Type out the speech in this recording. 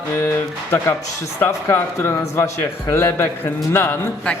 Taka przystawka, która nazywa się chlebek nan. Tak.